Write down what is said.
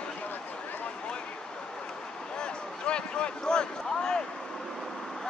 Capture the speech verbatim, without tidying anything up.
Throw it, throw it, throw it.